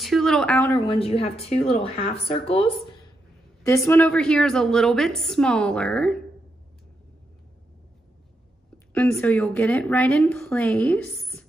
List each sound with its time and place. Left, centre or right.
0.0 s speech: centre
0.9 s speech: left
3.6 s a woman's voice: centre
8.9 s a woman's voice: centre